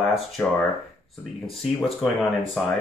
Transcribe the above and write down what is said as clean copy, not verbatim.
Glass jar so that you can see what's going on inside.